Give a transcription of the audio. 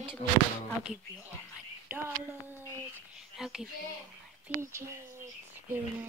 To me, I'll give you all my dollars. I'll give you all my fidget spinners.